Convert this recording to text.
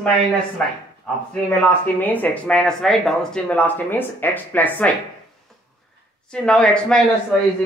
Minus y. Upstream velocity means x minus y, downstream velocity means x plus y. See, now x minus y is